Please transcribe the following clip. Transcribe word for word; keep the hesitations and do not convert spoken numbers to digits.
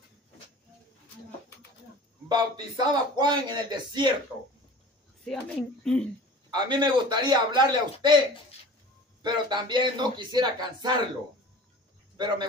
Bautizaba Juan en el desierto. Sí, amén. A mí me gustaría hablarle a usted, pero también no quisiera cansarlo. Pero me